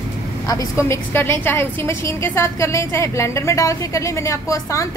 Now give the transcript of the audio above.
अब इसको मिक्स कर लें, चाहे उसी मशीन के साथ कर लें, चाहे ब्लेंडर में डाल के कर लें। मैंने आपको आसान